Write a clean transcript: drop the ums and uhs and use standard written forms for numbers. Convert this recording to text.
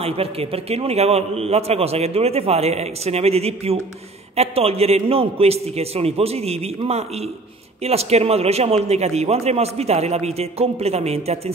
Perché? Perché l'altra cosa che dovrete fare, se ne avete di più, è togliere non questi che sono i positivi, ma la schermatura, diciamo il negativo. Andremo a svitare la vite completamente. Attenzione.